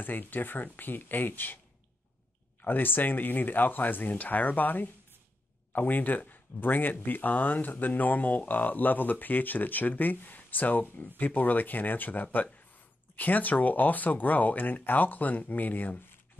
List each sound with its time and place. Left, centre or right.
0.0 s speech: left
2.6 s speech: left